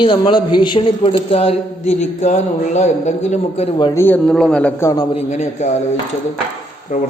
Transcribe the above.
നമ്മളെ ഭീഷണിപ്പെടുത്താതിരിക്കാനുള്ള എന്തെങ്കിലുമൊക്കെ ഒരു വഴി എന്നുള്ള നിലക്കാണ് അവരിങ്ങനെയൊക്കെ ആലോചിച്ചതും.